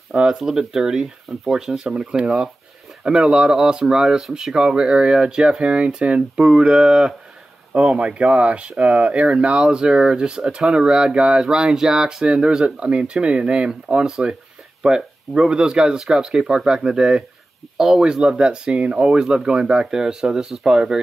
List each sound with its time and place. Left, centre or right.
0.1 s speech: centre
0.4 s speech: centre